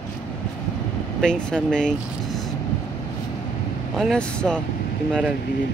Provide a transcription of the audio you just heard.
Pensamentos. Olha só que maravilha.